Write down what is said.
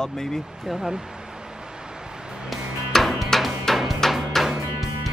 Maybe? Fuel hub.